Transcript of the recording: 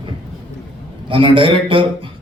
ನನ್ನ ಡೈರೆಕ್ಟರ್.